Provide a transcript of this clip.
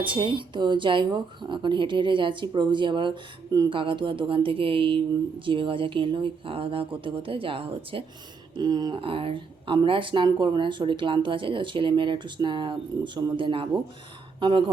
আছে। তো যাই হোক, এখন হেঁটে হেঁটে যাচ্ছি। প্রভুজি আবার কাকাতুয়ার দোকান থেকে এই জিভে গজা কিনলো। ওই খাওয়া দাওয়া করতে করতে যাওয়া হচ্ছে। আর আমরা স্নান করবো না, শরীর ক্লান্ত আছে, তো ছেলে মেয়েরা একটু সমুদ্রে নামুক। আমরা।